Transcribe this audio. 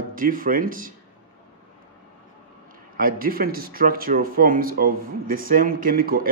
Different structural forms of the same chemical.